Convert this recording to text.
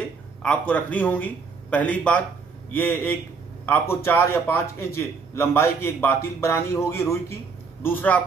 आपको रखनी होगी। पहली बात, ये एक आपको 4 या 5 इंच लंबाई की एक बाती बनानी होगी रुई की। दूसरा,